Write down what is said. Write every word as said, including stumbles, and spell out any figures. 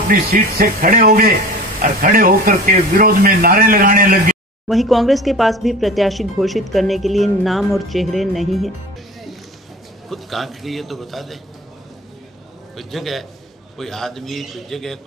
अपनी सीट से खड़े हो गए और खड़े होकर के विरोध में नारे लगाने लगे। वहीं कांग्रेस के पास भी प्रत्याशी घोषित करने के लिए नाम और चेहरे नहीं हैं। खुद कहाँ खड़ी है तो बता दे, कोई जगह, कोई आदमी, कोई जगह।